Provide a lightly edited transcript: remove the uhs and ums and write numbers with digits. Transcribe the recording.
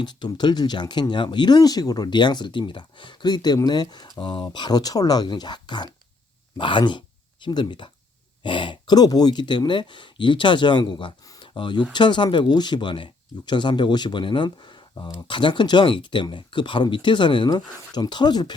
좀 덜 들지 않겠냐, 뭐 이런 식으로 뉘앙스를 띱니다. 그렇기 때문에 바로 쳐 올라가기는 약간 많이 힘듭니다. 예, 그러고 보고 있기 때문에 1차 저항 구간 6,350원에는 가장 큰 저항이 있기 때문에 그 바로 밑에 선에는 좀 털어줄 필요.